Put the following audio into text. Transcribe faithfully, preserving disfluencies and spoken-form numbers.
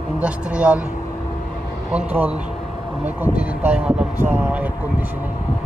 Industrial control, may konti din tayong alam sa air conditioning.